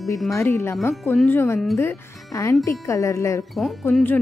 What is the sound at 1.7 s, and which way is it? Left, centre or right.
Speech, left.